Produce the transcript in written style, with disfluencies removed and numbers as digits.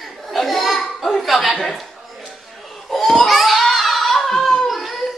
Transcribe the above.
Okay. Oh, he fell backwards?